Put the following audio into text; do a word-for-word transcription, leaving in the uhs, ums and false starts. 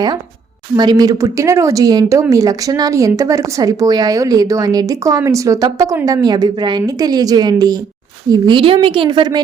మరి మీరు పుట్టినరోజు ఏంటో, మీ లక్షణాలు ఎంతవరకు సరిపోయాయో లేదో అనేది కామెంట్స్లో తప్పకుండా మీ అభిప్రాయాన్ని తెలియజేయండి. ఈ వీడియో మీకు ఇన్ఫర్మేటివ్.